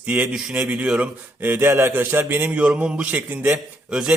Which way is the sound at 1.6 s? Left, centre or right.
Right.